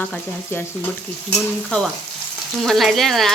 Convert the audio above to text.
नाकाची हसी अशी मटकी बनवून खावा. तुम्हाला नाही.